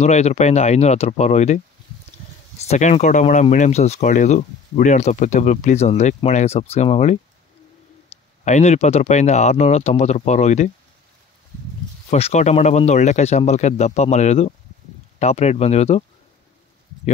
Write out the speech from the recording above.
150 ರೂಪಾಯಿಂದ 510 ರೂಪಾಯಿ ಹೋಗಿದೆ. Second quality tomato medium size quality ಅದು. ವಿಡಿಯೋ ನೋಡ್ತಾ ಪ್ರತಿಯೊಬ್ಬರು ಪ್ಲೀಸ್ ಒಂದು ಲೈಕ್ ಮಾಡಿ, ಹಾಗೆ ಸಬ್ಸ್ಕ್ರೈಬ್ ಮಾಡಿ. 520 ರೂಪಾಯಿಂದ 690 ರೂಪಾಯಿ ಹೋಗಿದೆ. ಫಸ್ಟ್ ಕ್ವಾಲಿಟಿ tomato ಬಂದು ಒಳ್ಳೆಕಾಯಿ ಶಾಂಬಲ್ಕಾಯಿ ದಪ್ಪ ಮಾಲಿರೋದು. ಟಾಪ್ ರೇಟ್ ಬಂದಿರೋದು.